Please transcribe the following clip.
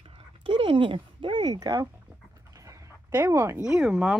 Get in here. There you go. They want you, Mama.